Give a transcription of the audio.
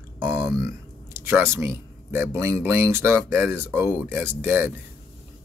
Trust me, that bling bling stuff, that is old. That's dead.